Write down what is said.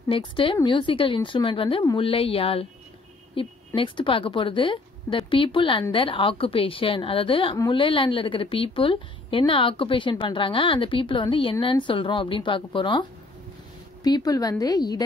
Next musical instrument வந்து முல்லை யாழ். Next பார்க்க போகிறது the people and their occupation. அதாவது முல்லை லேண்டில் இருக்கிற பீப்புள் என்ன ஆக்குபேஷன் பண்ணுறாங்க, அந்த பீப்புள் வந்து என்னன்னு சொல்கிறோம் அப்படின்னு பார்க்க போகிறோம். பீப்புள் வந்து